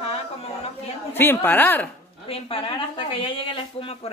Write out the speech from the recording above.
Ajá, como unos 15. Sin parar. Sin parar hasta que ya llegue la espuma por